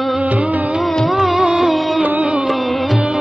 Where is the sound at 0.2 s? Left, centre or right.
Right.